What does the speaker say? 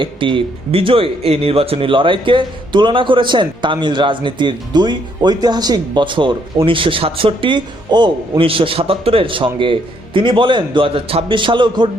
একটি। বিজয় এই নির্বাচনী লড়াইকে তুলনা করেছেন তামিল রাজনীতির দুই ঐতিহাসিক বছর 1967 ও 1977-এর সঙ্গে। তিনি বলেন, 2026 সালেও ঘটবে।